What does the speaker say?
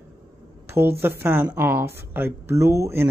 Pulled the fan off. I blew in.